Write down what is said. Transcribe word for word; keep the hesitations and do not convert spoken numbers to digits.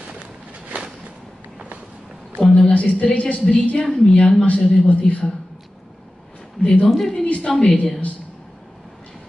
Cuando las estrellas brillan, mi alma se regocija. ¿De dónde venís tan bellas?